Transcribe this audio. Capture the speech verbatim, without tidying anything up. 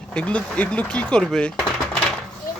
এগুলো এগুলো কি করবে?